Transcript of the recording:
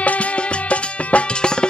(no speech)